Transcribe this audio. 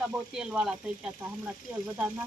બહુ તેલ વાળા થઈ ગયા હતા, હમણાં તેલ બધા.